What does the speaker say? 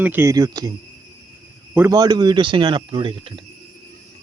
കയറി നോക്കി. ഒരുപാട് വീഡിയോസ് ഞാൻ അപ്ലോഡ് ചെയ്തിട്ടുണ്ട്.